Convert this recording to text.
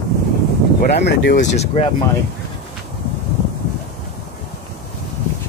What I'm going to do is just grab my